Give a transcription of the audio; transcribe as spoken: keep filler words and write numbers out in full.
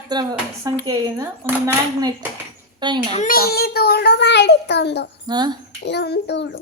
ಹತ್ರ ಸಂಖ್ಯೆಯಿಂದ ಒಂದು ಮ್ಯಾಗ್ನೆಟ್ ಟ್ರೈನ್ ಆಯ್ತಾ? ಇಲ್ಲಿ ತೋಡು ಮಾಡಿತ್ತೊಂದು. ಹಾ. ಇಲ್ಲೊಂದು ತೋಡು.